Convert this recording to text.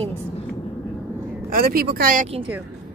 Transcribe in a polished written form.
Other people kayaking too.